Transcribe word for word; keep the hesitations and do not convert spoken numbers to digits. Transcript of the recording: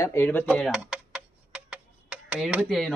എഴുപത്തിയേഴാണ്. എഴുപത്തിയേഴ്.